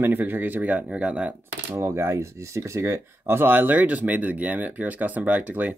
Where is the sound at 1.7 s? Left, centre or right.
Right.